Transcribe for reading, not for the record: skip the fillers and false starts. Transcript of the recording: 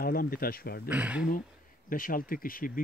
Sağlam bir taş vardı. Bunu 5-6 kişi bir